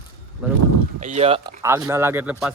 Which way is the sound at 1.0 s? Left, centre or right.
Centre.